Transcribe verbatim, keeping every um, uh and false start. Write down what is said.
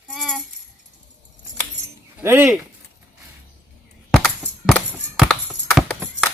হ্যাঁ। রেডি।